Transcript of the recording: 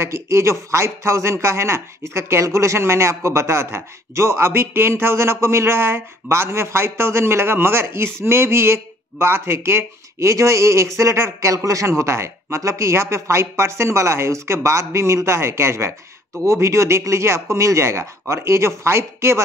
कि ये जो 5000 का है ना, इसका कैलकुलेशन मैंने आपको बताया था, जो अभी 10,000 आपको मिल रहा है, बाद में 5000 मिलेगा। मगर इसमें भी एक बात है कि ये जो है ये एक्सेलेरेटर कैलकुलेशन होता है, मतलब कि यहाँ पे 5% वाला है, उसके बाद भी मिलता है कैशबैक। तो वो वीडियो देख लीजिए, आपको मिल जाएगा। और ये जो 5K।